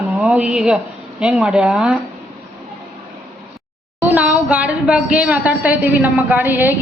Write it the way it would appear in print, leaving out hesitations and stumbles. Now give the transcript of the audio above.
ಈಗ ಹೆಂಗೆ ಮಾಡ್ಯಾಳ? ನಾವು ಗಾಡಿ ಬಗ್ಗೆ ಮಾತಾಡ್ತಾ ಇದ್ದೀವಿ, ನಮ್ಮ ಗಾಡಿ ಹೇಗೆ.